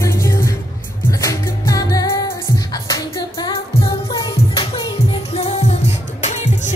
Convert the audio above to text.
You, when I think about us, I think about the way that we make love, the way that you.